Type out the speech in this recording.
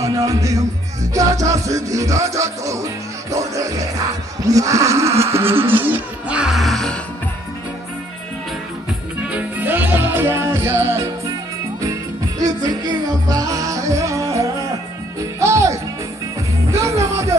Name. Jaja City, Jaja Town, don't they get Yeah. It's a king of fire. Hey! Tell them again.